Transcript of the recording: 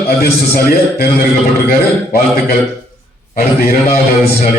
அதிர்ஷ்டசாலியா தேர்ந்தெடுக்கப்பட்டிருக்காரு. வாழ்த்துக்கள். அடுத்து இரண்டாவது அதிர்ஷ்டசாலி.